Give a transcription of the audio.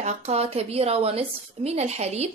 ملعقة كبيرة ونصف من الحليب.